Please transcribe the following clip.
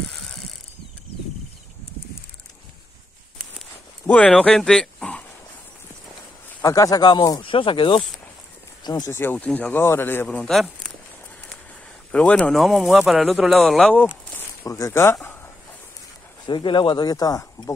Bueno, gente, acá sacamos, yo saqué dos. Yo no sé si Agustín sacó, ahora le voy a preguntar. Pero bueno, nos vamos a mudar para el otro lado del lago, porque acá se ve que el agua todavía está un poco.